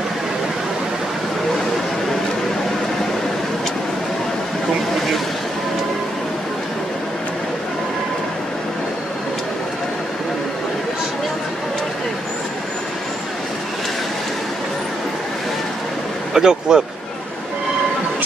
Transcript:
Olha o clube.